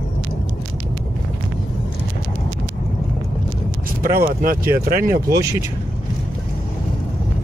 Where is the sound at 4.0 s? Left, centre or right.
Right.